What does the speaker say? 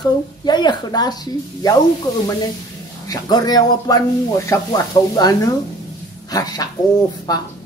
Khöu, ya'ia khö dasi, ya'ugö ömane, sagörö yaŵa mbanua, sambua tou danö, ha sagofa.